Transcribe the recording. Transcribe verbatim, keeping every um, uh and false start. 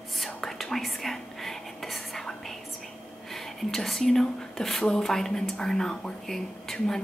So good to my skin, and this is how it pays me. And just so you know, the Flow vitamins are not working. Two months.